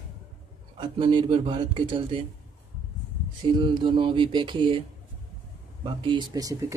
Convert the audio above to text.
आत्मनिर्भर भारत के चलते सील दोनों अभी पैक ही है। बाकी स्पेसिफिकेशन।